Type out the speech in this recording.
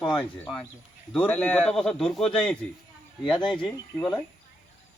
পাওয়াইছে। পাঁচ। দূর গত বছর দূরকো যাইছি, ইয়া যাইছি, কি বলে।